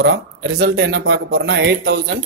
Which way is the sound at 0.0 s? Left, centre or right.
Right.